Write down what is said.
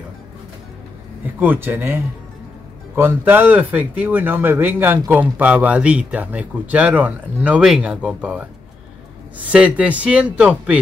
Escuchen, ¿eh? Contado efectivo y no me vengan con pavaditas, ¿me escucharon? No vengan con pavaditas. 700 pesos.